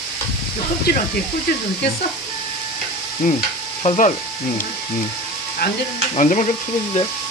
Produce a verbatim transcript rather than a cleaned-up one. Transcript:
이 껍질은 어떻게 껍질도 넣겠어? 응, 살살. 응, 응. 안 되는데? 안 되면 그 틀어도 돼.